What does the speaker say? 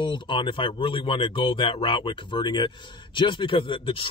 On if I really want to go that route with converting it, just because the